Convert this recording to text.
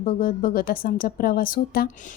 बघत बघत असा आमचा प्रवास होता.